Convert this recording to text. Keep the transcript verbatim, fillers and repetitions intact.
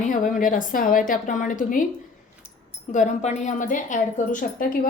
हवं आहे, म्हणजे रस्सा हवा आहे, त्याप्रमाणे तुम्ही गरम पाणी यामध्ये ॲड करू शकता किंवा.